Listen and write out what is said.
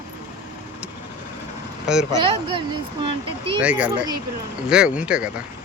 10 రూపాయలు. తీసుకున్నంటే రేగాలే. లే ఉంటే కదా.